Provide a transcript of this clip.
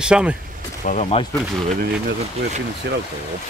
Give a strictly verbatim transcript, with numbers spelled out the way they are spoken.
Sami. Pa da, majstori su dovedeni i ne znam ko je finansirao to.